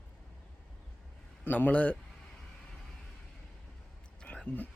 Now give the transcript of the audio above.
നമ്മൾ.